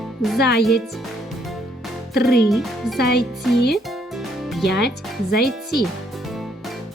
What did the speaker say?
Заєць. Три зайці. П'ять зайців.